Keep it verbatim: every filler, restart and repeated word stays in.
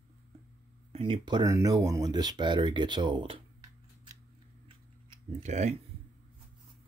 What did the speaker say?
And you put in a new one when this battery gets old. Okay.